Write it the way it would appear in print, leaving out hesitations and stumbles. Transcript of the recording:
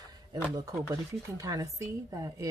It'll look cool. But if you can kind of see that